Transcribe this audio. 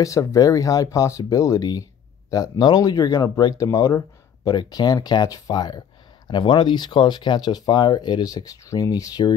There's a very high possibility that not only you're going to break the motor, but it can catch fire. And if one of these cars catches fire, it is extremely serious.